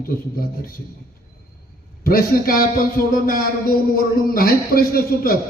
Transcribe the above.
तो सुद्धा दर्शन. प्रश्न काय आपण सोडवणार? आरडून ओरडून नाही प्रश्न सुटत.